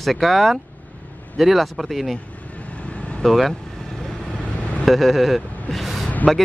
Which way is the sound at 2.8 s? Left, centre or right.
Left.